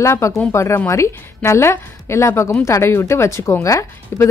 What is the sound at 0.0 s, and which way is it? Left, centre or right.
A woman's voice, left.